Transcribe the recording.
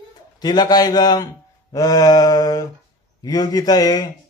तिला काय योग्यता आहे.